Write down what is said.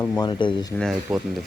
Monetisation అయిపోతుంది.